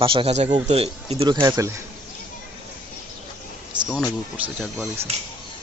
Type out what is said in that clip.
বাসার খাঁচা কবুতর ইঁদুরে খেয়ে ফেলে। আজকে অনেক পড়ছে, যাক ভালো।